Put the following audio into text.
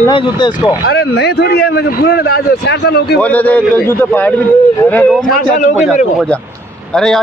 नहीं जूते इसको। अरे नहीं थोड़ी है, मैं पुराने आज 4 साल हो गए। बोले दे, जूते फाड़ भी। अरे रो मत, 4 साल हो गए मेरे को। अरे यार।